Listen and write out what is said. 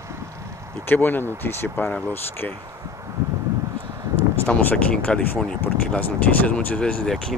Y qué buena noticia para los que estamos aquí en California, porque las noticias muchas veces de aquí.